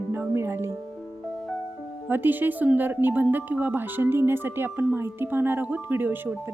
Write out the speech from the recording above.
आडनाव मिळाले. अतिशय सुंदर निबंध किंवा भाषण लिहिण्यासाठी आपण माहिती पाहणार आहोत. व्हिडिओ शेवटपर्यंत.